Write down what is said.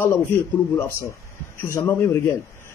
فيه القلوب والابصار. شوف سماهم إيه؟ رجال.